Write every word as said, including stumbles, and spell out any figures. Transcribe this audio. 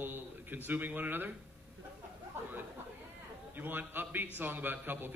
Consuming one another? You want upbeat song about couple.